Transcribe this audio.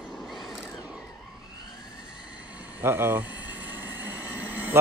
Uh-oh.